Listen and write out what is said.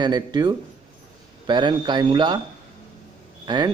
and active parenchyma and